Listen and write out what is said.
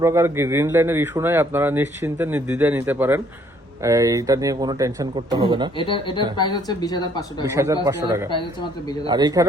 প্রকার গ্রিন লাইনের ইস্যু নাই, আপনারা নিশ্চিন্তে নির্দ্বিধায় নিতে পারেন। এইটা নিয়ে কোনো টেনশন করতে হবে না। এটার প্রাইস হচ্ছে 20,500 টাকা। 20,500 টাকা। প্রাইস হচ্ছে মাত্র 20,000। আর এইখানে।